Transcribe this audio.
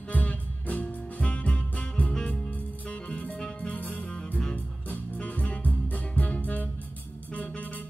(no speech)